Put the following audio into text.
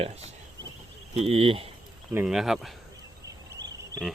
PE 1นะครับ นี่